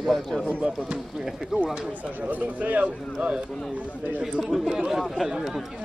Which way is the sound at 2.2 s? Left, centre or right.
Right.